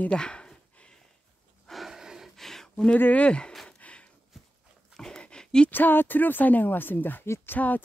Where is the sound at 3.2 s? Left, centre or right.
Centre.